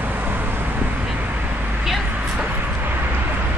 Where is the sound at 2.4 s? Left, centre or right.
Right.